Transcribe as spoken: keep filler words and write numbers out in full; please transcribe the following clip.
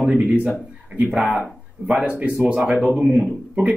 Disponibiliza aqui para várias pessoas ao redor do mundo. Por que